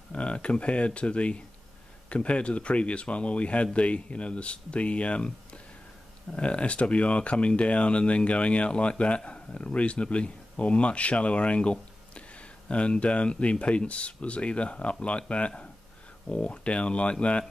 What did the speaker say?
compared to the previous one, where we had the SWR coming down and then going out like that at a reasonably or much shallower angle, and the impedance was either up like that or down like that.